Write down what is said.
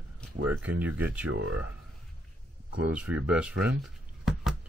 Where can you get your clothes for your best friend?